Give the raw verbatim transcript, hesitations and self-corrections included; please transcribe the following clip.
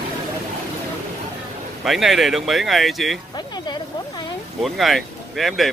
Bánh này để được mấy ngày chị? Bánh này để được bốn ngày anh. bốn ngày. Thì em để.